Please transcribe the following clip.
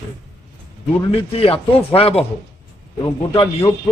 দুর্নীতি এত ভয়াবহ এবং গোটা নিয়োগ।